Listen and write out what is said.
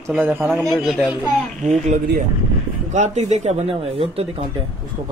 चला जा, खाना कंप्लीट करते हैं, भूख लग रही है। तो कार्तिक देख क्या बना हुआ है, रोटी तो दिखाते हैं उसको।